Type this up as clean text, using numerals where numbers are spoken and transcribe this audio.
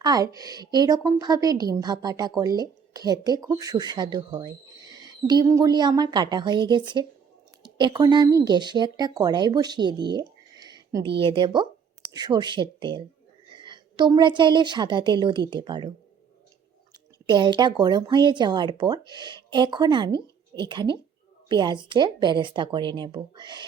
আর এরকমভাবে ডিম ভাপাটা করলে খেতে খুব সুস্বাদু হয়। ডিমগুলি আমার কাটা হয়ে গেছে। এখন আমি গ্যাসে একটা কড়াই বসিয়ে দিয়ে দিয়ে দেব সর্ষের তেল। তোমরা চাইলে সাদা তেলও দিতে পারো। তেলটা গরম হয়ে যাওয়ার পর এখন আমি এখানে পেঁয়াজের বেরেস্তা করে নেব।